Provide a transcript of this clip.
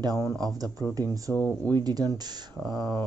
Down of the protein, so we didn't.